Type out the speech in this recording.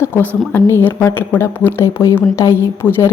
కోసం అన్ని ఏర్పాట్లు కూడా పూర్తయిపోయి ఉంటాయి. పూజారి.